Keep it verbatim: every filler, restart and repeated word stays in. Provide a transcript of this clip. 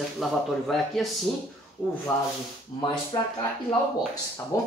O lavatório vai aqui assim, o vaso mais pra cá e lá o box, tá bom?